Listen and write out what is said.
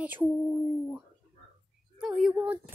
You. No, you won't.